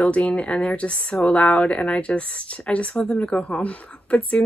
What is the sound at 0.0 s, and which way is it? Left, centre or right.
A woman's voice, centre.